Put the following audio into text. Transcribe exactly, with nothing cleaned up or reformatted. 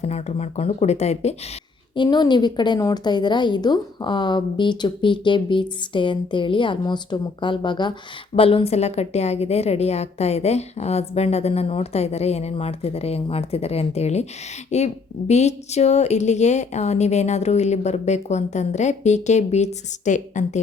Order ಮಾಡಿಕೊಂಡು ಕುಡಿತಾ ಇದ್ವಿ. ಇನ್ನು ನೀವು ಈ ಕಡೆ ನೋಡ್ತಾ ಇದ್ದೀರಾ, ಇದು beach, P K beach stay ಅಂತೇಳಿ. ಆಲ್ಮೋಸ್ಟ್ ಮುಕ್ಕಾಲು ಭಾಗ ಬಲೂನ್ಸ್ ಎಲ್ಲ ಕಟ್ಟಿ ಆಗಿದೆ, ರೆಡಿ ಆಗ್ತಾ ಇದೆ. ಹಸ್ಬೆಂಡ್ ಅದನ್ನು ನೋಡ್ತಾ ಇದ್ದಾರೆ, ಏನೇನು ಮಾಡ್ತಿದ್ದಾರೆ, ಹೆಂಗೆ ಮಾಡ್ತಿದ್ದಾರೆ ಅಂತೇಳಿ. ಈ ಬೀಚ್ ಇಲ್ಲಿಗೆ ನೀವೇನಾದರೂ ಇಲ್ಲಿ ಬರಬೇಕು ಅಂತಂದರೆ P K beach stay ಅಂತೇಳಿ.